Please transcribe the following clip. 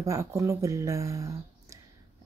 بقى كله.